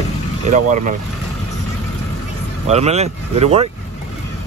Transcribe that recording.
Mira, watermelon. Watermelon, did it work?